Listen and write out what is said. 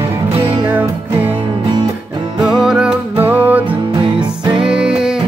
King of kings and Lord of lords, and we sing.